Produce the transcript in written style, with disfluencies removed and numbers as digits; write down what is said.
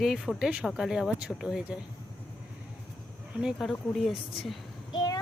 এই ফোটে, সকালে আবার ছোট হয়ে যায়। অনেক আরো কুড়ি এসছে।